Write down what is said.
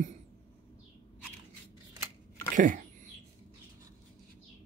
Okay.